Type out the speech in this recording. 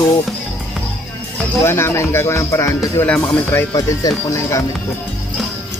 So, gawa namin, gagawa ng paraan kasi wala naman kami tripod and cellphone lang yung gamit ko.